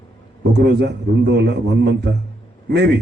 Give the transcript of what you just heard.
ఒక రోజా, 2 రోజుల, 1 మంతా, మేబీ.